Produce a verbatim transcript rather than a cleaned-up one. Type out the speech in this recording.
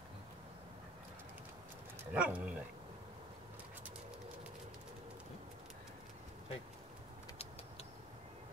Take.